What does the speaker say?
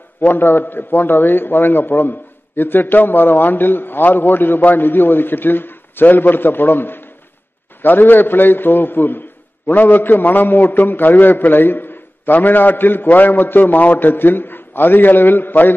போன்றவை வழங்கப்படும். இத்திட்டம் வரும் ஆண்டில் 6 கோடி ரூபாய் நிதி ஒதுக்கீட்டில் செயல்படுத்தப்படும். கருவேப்பிலை தொகுப்பு. உணவுக்கு மணமூட்டும் கருவேப்பிலை தமிழ்நாட்டில் கோயம்புத்தூர் மாவட்டத்தில் அதிக அளவில் பயிர்.